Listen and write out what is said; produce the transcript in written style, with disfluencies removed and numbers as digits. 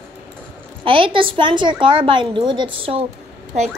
I hate the Spencer carbine, dude. It's so, like,